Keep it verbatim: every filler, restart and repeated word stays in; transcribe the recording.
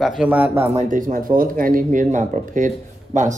បាទខ្ញុំបាទបាទម៉ាញ់ទី smartphone ថ្ងៃនេះមានបាទប្រភេទបាទ។